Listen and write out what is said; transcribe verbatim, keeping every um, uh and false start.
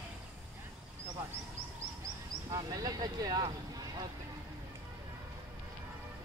శభాష్. మెల్లగా టచ్ చేయి. ఓకే.